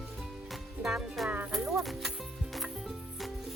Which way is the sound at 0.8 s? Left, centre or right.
Right.